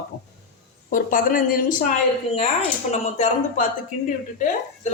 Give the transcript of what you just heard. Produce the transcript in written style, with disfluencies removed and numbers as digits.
ஒரு 15 நிமிஷம் ஆயிருக்குங்க. இப்போ நம்ம திறந்து பார்த்து கிண்டி விட்டுட்டு இதில்.